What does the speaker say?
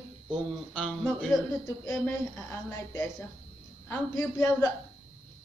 Ung ang Mak reuh lutuk em ei a ang lai teh saw. Ang phiu phiau rawh.